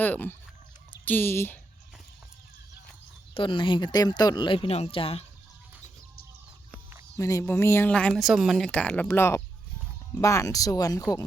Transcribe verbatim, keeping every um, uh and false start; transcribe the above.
ริ่ม จี ต้นแห่งก็เต็มต้นเลยพี่น้องจ้า มื้อนี้บ่มีหยังหลายมาชมบรรยากาศรอบๆบ้านสวนโคก